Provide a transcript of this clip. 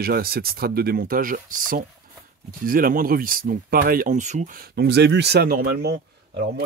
Déjà cette strate de démontage sans utiliser la moindre vis. Donc pareil en dessous. Donc vous avez vu ça normalement. Alors moi